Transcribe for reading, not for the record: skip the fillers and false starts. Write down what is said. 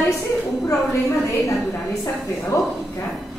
Parece un problema de naturaleza pedagógica.